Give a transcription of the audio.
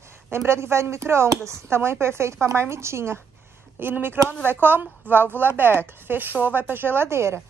Lembrando que vai no micro-ondas, tamanho perfeito pra marmitinha. E no micro-ondas vai como? Válvula aberta. Fechou, vai pra geladeira.